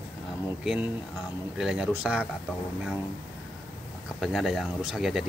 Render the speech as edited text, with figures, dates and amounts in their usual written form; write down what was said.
Mungkin relaynya rusak atau memang kabelnya ada yang rusak ya, jadi.